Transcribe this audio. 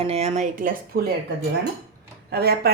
અને આમાં એક ગ્લાસ ફૂલ એડ કરી દેવાનો. હવે આ.